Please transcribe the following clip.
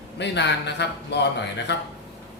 ไม่นานนะครับ รอหน่อยนะครับ